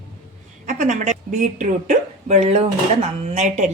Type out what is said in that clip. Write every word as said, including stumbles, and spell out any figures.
അപ്പം നമ്മുടെ ബീട്രൂട്ടും വെള്ളവും കൂടെ നന്നായിട്ട്.